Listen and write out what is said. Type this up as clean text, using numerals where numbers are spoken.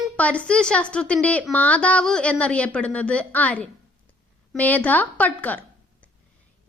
പരിസ്ഥിതിശാസ്ത്രത്തിന്റെ മാതാവ് എന്നറിയപ്പെടുന്നത് ആര്? മേധ പട്കർ.